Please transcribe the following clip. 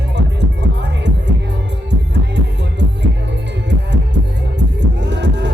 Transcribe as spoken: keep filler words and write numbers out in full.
บ่ดึกพอได้แล้วสุดท้ายไอ้หมดแล้วที่จะได้